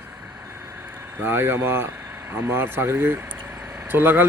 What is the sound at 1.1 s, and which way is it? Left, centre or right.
Speech, right.